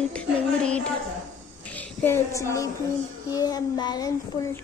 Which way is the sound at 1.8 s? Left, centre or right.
Centre.